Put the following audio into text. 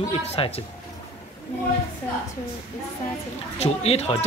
Excited. Mary is too excited to eat her.